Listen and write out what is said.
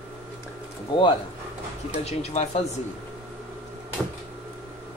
Agora, o que que a gente vai fazer?